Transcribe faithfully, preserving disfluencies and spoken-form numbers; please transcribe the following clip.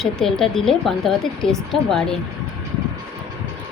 তেলটা দিলে পান্তা ভাতের টেস্টটা বাড়ে।